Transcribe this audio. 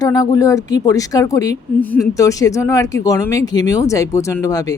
টোনাগুলো আর কি পরিষ্কার করি, তো সেজন্য আর কি গরমে ঘেমেও যাই প্রচণ্ডভাবে।